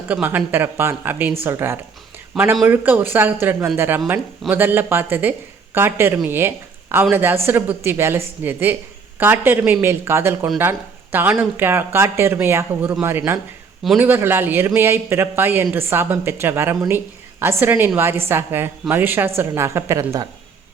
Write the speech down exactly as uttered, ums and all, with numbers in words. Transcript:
மகன் பிறப்பான் அப்படின்னு சொல்கிறார். மனம் முழுக்க உற்சாகத்துடன் வந்த ரம்மன் முதல்ல பார்த்தது காட்டெருமையே. அவனது அசுர புத்தி வேலை செஞ்சது. காட்டெருமை மேல் காதல் கொண்டான். தானும் கா காட்டெருமையாக உருமாறினான். முனிவர்களால் எருமையாய் பிறப்பாய் என்று சாபம் பெற்ற வரமுனி அசுரனின் வாரிசாக மகிஷாசுரனாக பிறந்தான்.